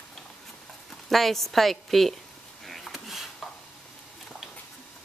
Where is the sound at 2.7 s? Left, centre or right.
Centre.